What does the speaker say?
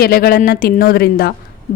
ಎಲೆಗಳನ್ನು ತಿನ್ನೋದ್ರಿಂದ.